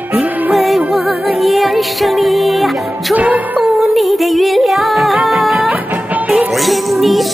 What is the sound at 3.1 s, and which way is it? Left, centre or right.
Music, right.